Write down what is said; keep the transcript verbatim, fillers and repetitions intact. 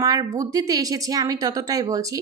আমার বুদ্ধিতে এসেছে আমি ততটাই বলছি।